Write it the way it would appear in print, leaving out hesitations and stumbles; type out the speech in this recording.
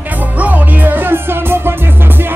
Them round here. Them son over there.